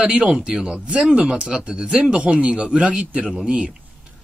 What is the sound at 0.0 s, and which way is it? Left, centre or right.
Speech, centre.